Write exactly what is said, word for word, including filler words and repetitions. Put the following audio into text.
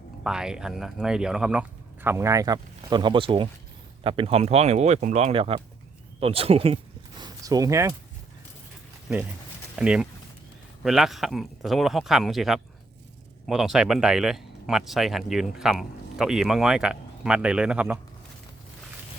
ปลายอันนะในเดียวนะครับเนาะขำง่ายครับต้นเขาบ่สูง ถ้าเป็นหอมท้องเนี่ยโอ้ยผมร้องแล้วครับ ต้นสูง สูงแฮง นี่ อันนี้ เวลาค้ำแต่สมมติว่าเขาค้ำสิครับ ไม่ต้องใส่บันไดเลย มัดใส่หันยืนค้ำเก้าอี้มาง้อยกะมัดได้เลยนะครับเนาะ